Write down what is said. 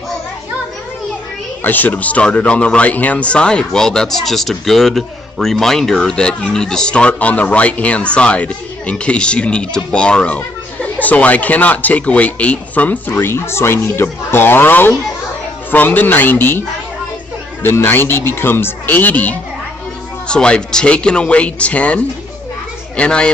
I should have started on the right-hand side. Well, that's just a good reminder that you need to start on the right-hand side in case you need to borrow. So I cannot take away 8 from 3, so I need to borrow from the 90. The 90 becomes 80. So I've taken away 10, and I